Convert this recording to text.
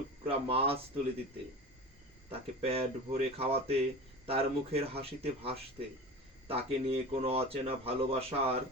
টুকরা মাছ তুলে দিতে, তাকে পেট ভরে খাওয়াতে, তার মুখের হাসিতে ভাসতে, তাকে নিয়ে কোনো অচেনা ভালোবাসার।